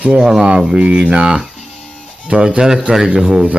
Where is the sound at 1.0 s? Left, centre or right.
Centre.